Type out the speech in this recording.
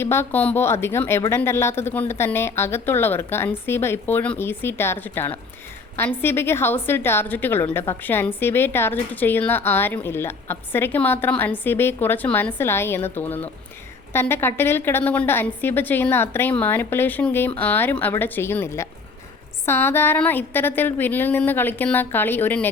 Combo അധികം evident അല്ലാത്തത് കൊണ്ട് തന്നെ അകത്തുള്ളവർക്ക് അൻസീബ ഇപ്പോഴും ഈസി ടാർജറ്റാണ്. അൻസീബയ്ക്ക് ഹൗസിൽ ടാർജറ്റുകളുണ്ട്. പക്ഷേ അൻസീബയെ ടാർജറ്റ് ചെയ്യുന്ന ആരും ഇല്ല. അപ്സരയ്ക്ക് മാത്രം അൻസീബയെ കുറച്ച് മനസ്സിലായി എന്ന് തോന്നുന്നു. തന്റെ കട്ടിലിൽ കിടന്നുകൊണ്ട് അൻസീബ ചെയ്യുന്ന അത്രയും മാനിപ്പുലേഷൻ ഗെയിം ആരും അവിടെ ചെയ്യുന്നില്ല. സാധാരണ ഇത്തരത്തിൽ പിന്നിൽ നിന്ന് കളിക്കുന്ന കളി ഒരു.